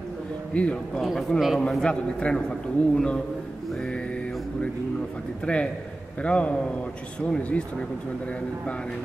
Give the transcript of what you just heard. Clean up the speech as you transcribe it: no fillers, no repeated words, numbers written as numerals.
Ditelo un po', qualcuno l'ha romanzato, di tre ne ho fatto uno, oppure di uno ne ho fatti tre, però ci sono, esistono, io continuo ad andare nel bar.